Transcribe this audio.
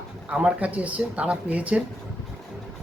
আমার কাছে এসেছেন তারা পেয়েছেন।